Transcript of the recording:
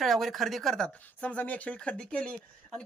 शेळ्या वगैरे खरेदी करतात. समजा मी एक शेळी खरेदी केली आणि